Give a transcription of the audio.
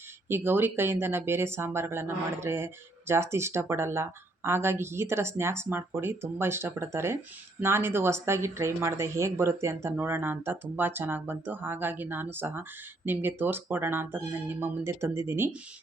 ಈ ಗೌರಿ ಕೈಯಿಂದನ ಬೇರೆ ಸಾಂಬಾರುಗಳನ್ನು ಮಾಡಿದ್ರೆ ಜಾಸ್ತಿ ಇಷ್ಟಪಡಲ್ಲ. ಹಾಗಾಗಿ ಈ ಥರ ಸ್ನ್ಯಾಕ್ಸ್ ಮಾಡಿಕೊಡಿ, ತುಂಬ ಇಷ್ಟಪಡ್ತಾರೆ. ನಾನಿದು ಹೊಸ್ದಾಗಿ ಟ್ರೈ ಮಾಡಿದೆ, ಹೇಗೆ ಬರುತ್ತೆ ಅಂತ ನೋಡೋಣ ಅಂತ. ತುಂಬ ಚೆನ್ನಾಗಿ ಬಂತು. ಹಾಗಾಗಿ ನಾನು ಸಹ ನಿಮಗೆ ತೋರಿಸ್ಕೊಡೋಣ ಅಂತ ನಿಮ್ಮ ಮುಂದೆ ತಂದಿದ್ದೀನಿ.